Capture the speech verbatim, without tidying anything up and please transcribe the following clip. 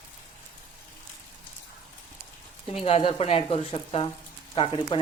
तुम्ही गाजर पण ॲड करू शकता, काकडी पण.